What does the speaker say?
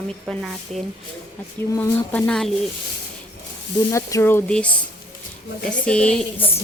Gamit pa natin. At yung mga panali, do not throw this. Kasi it's